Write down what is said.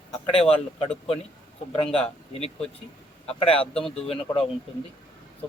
అక్కడే వాళ్ళు కడుక్కొని శుభ్రంగా వెనక్కి వచ్చి అక్కడే అద్దం దువ్వెన కూడా ఉంటుంది.